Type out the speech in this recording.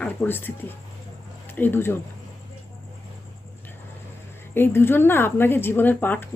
আর পরিস্থিতি, এই দুজন না আপনাকে জীবনের পাঠ।